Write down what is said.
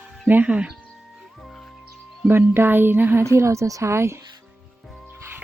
เนี่ยค่ะ บันไดนะคะที่เราจะใช้